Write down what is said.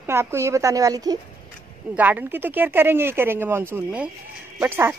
मैं आपको ये बताने वाली थी, गार्डन की तो केयर करेंगे ही करेंगे मानसून में, बट साथ।